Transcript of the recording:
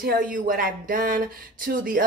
Tell you what I've done to the